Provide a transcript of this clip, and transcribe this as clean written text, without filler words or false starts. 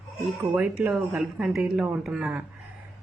ఈ కువైట్లో, గల్ఫ్ కంట్రీల్లో ఉంటున్న.